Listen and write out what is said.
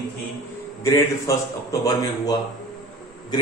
थी। ग्रेड 1 अक्टूबर में हुआ।